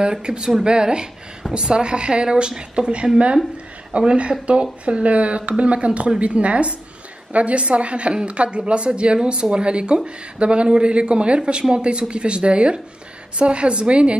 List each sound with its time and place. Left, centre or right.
0.2 s speech: right
2.5 s speech: right
3.9 s speech: right
8.1 s speech: right